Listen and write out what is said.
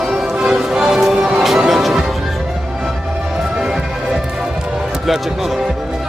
Футлярчик. Футлярчик надо?